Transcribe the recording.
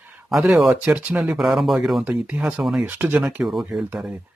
ಆದ್ರೆ ಆ ಚರ್ಚ್ನಲ್ಲಿ ಪ್ರಾರಂಭ ಆಗಿರುವಂತಹ ಇತಿಹಾಸವನ್ನ ಎಷ್ಟು ಜನಕ್ಕೆ ಇವರು ಹೋಗಿ ಹೇಳ್ತಾರೆ?